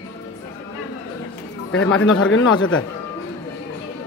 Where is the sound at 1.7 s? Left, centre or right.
Left.